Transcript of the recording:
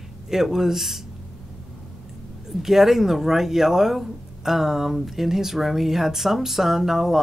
It was getting the right yellow in his room. He had some sun, not a lot.